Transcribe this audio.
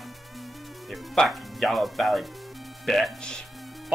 You fucking yellow-bellied bitch.